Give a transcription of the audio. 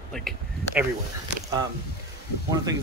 Like everywhere. One of the things